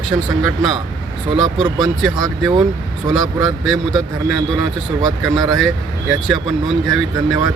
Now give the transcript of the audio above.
संघटना सोलापूर बंदची हाक देऊन सोलापुरात बेमुदत धरणे आंदोलनाची सुरुवात करणार आहे, याची आपण नोंद घ्यावी. धन्यवाद.